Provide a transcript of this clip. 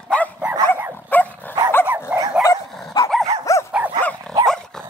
(no speech)